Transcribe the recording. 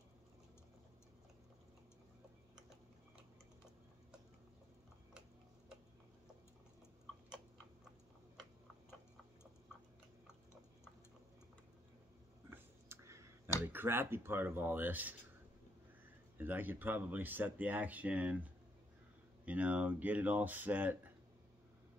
Now the crappy part of all this is I could probably set the action, you know, get it all set.